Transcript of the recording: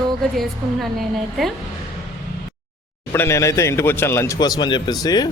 స్లోగా చేసుకుంటున్నాను నేనైతే. ఇప్పుడే నేనైతే ఇంటికి వచ్చాను లంచ్ కోసం అని చెప్పేసి.